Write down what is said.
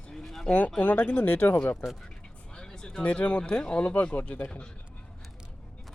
ওনাটা কিন্তু নেটের হবে আপনার, নেটের মধ্যে all over gorgeous দেখেন।